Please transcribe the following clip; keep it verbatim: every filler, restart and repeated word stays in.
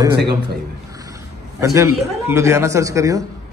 कम से कम फाइव है। अंजल लुधियाना सर्च करियो।